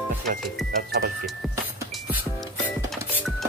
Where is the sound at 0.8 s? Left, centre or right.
Right.